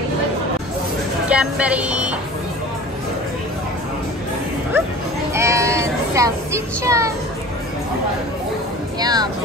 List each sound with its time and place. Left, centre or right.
1.3 s speech: centre
5.3 s a sound: centre
9.0 s speech: centre